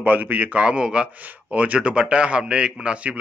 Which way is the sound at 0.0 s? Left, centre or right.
Right.